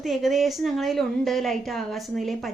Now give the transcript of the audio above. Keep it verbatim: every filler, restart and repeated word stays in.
ഏകദേശം ഞങ്ങളതിലുണ്ട് ലൈറ്റ് ആകാശനീലയും.